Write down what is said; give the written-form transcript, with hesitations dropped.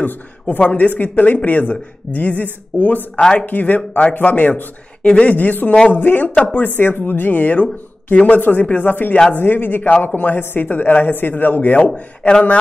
Conforme descrito pela empresa, dizem os arquivamentos. Em vez disso, 90% do dinheiro que uma de suas empresas afiliadas reivindicava como a receita era a receita de aluguel, era